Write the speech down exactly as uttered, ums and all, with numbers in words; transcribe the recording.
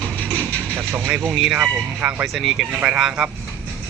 จัดส่งให้พรุ่งนี้นะครับผมทางไปรษณีย์เก็บเงินปลายทางครับ